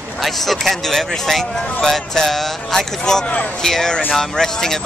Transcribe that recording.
I still can't do everything, but I could walk here and I'm resting a